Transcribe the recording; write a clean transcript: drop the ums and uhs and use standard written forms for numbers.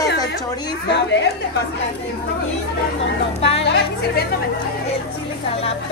El chorizo, las cebollitas, los nopales, el chile jalapeño.